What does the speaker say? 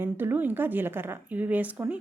మెంతులు ఇంకా జీలకర్ర ఇవి వేసుకొని.